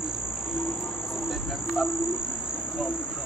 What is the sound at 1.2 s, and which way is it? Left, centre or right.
Cricket, centre.